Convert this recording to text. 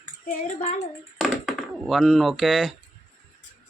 One, okay.